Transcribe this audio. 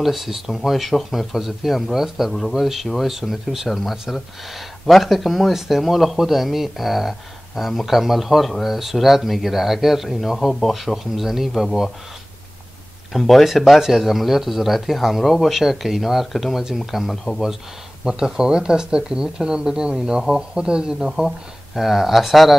سیستم های شخم حفاظتی همراه است، در برابر شیوه های سنتی بسیار موثر است. وقتی که ما استعمال خود امی مکمل ها صورت می‌گیره، اگر اینها با شخم زنی و با باعث بعضی از عملیات زراعتی همراه باشه که اینا هر کدوم از این مکمل ها باز متفاوت است که می‌تونم بگم اینها خود از اینها اثر.